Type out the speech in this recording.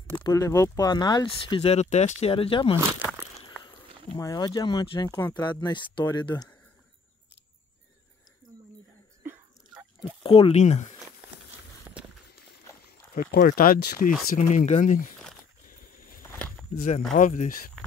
Depois levou para análise, fizeram o teste e era diamante. O maior diamante já encontrado na história da Cullinan. Foi cortado, diz que, se não me engano, em 19.